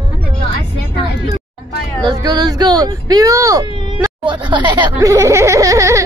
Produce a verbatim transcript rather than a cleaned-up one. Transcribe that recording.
Let's go, let's go. People! What the hell?